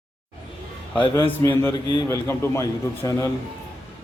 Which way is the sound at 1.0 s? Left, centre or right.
Centre.